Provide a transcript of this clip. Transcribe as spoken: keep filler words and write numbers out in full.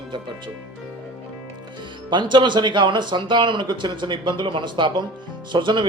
చెప్పచ్చు. పంచమ శని కావున సంతానమునకు చిన్న చిన్న ఇబ్బందులు, మనస్తాపం, స్వజన.